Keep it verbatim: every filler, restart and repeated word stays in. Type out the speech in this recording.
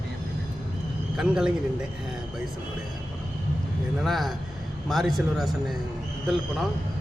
கண் கலங்கி நின்றேன். பைசனுடைய படம் என்னென்னா, மாரி செல்வராசன் முதல் படம்.